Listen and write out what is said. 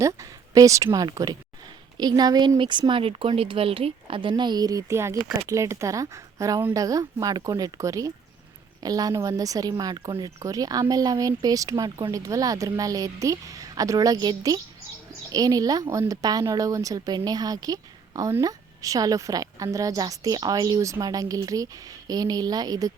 Paste ಮಾಡ್ಕೊರಿ. ಈಗ ನಾವೇನು ಮಿಕ್ಸ್ ಮಾಡಿ ಇಟ್ಕೊಂಡಿದ್ವಲ್ರಿ, ಅದನ್ನು ಈ ರೀತಿಯಾಗಿ ಕಟ್ಲೆಟ್ ಥರ ರೌಂಡಾಗ ಮಾಡ್ಕೊಂಡು ಇಟ್ಕೊರಿ. ಎಲ್ಲಾನು ಒಂದೇ ಸರಿ ಮಾಡ್ಕೊಂಡು ಇಟ್ಕೊರಿ. ಆಮೇಲೆ ನಾವೇನು ಪೇಸ್ಟ್ ಮಾಡ್ಕೊಂಡಿದ್ವಲ್ಲ, ಅದ್ರ ಮೇಲೆ ಎದ್ದಿ ಅದ್ರೊಳಗೆ ಎದ್ದಿ ಏನಿಲ್ಲ, ಒಂದು ಪ್ಯಾನ್ ಒಳಗೆ ಒಂದು ಸ್ವಲ್ಪ ಎಣ್ಣೆ ಹಾಕಿ ಅವನ್ನ ಶಾಲೋ ಫ್ರೈ, ಅಂದ್ರೆ ಜಾಸ್ತಿ ಆಯಿಲ್ ಯೂಸ್ ಮಾಡಂಗಿಲ್ಲ ರೀ, ಏನಿಲ್ಲ. ಇದಕ್ಕೆ.